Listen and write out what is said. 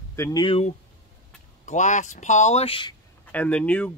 The new glass polish and the new